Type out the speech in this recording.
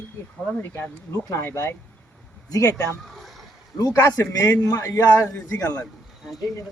খোলা মেরে কি আর লোক নাই ভাই, জিগাইতাম। লোক আছে, মেইন ইয়া জিগান লাগবে। হ্যাঁ।